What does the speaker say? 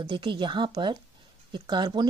देखिए यहाँ पर ये कार्बोनेट।